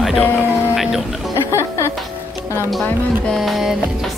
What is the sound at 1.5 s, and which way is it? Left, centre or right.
Music, left.